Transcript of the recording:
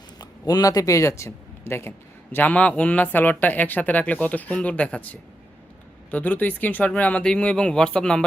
ওড়নাতে পেয়ে যাচ্ছেন। দেখেন জামা, ওড়না, সালোয়ারটা একসাথে রাখলে কত সুন্দর দেখাচ্ছে। তো দ্রুত স্ক্রিনশট মেরে আমাদের ইমো এবং হোয়াটসঅ্যাপ নাম্বার।